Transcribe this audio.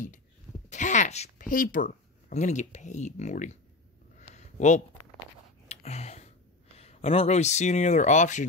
Cash. Paper. I'm gonna get paid, Morty. Well, I don't really see any other option.